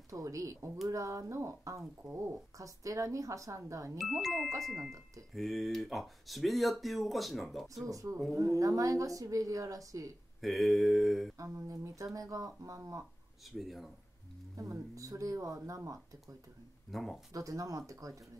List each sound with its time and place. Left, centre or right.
0.1 s speech: right
4.2 s speech: centre
7.6 s speech: right
10.4 s speech: centre
11.3 s speech: right
13.5 s speech: centre
14.6 s speech: right
16.9 s speech: centre
17.3 s speech: right